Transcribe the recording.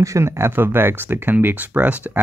Function f of x that can be expressed